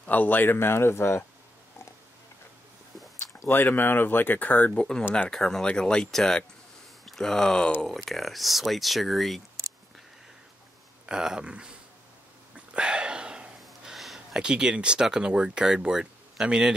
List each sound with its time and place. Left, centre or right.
0.0 s speech: left
3.3 s speech: left; by 9.4 s centre
11.1 s speech: centre
12.5 s a sound: centre
13.6 s speech: centre